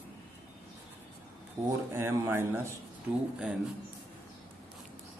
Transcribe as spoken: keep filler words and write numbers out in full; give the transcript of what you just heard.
Four m minus two n.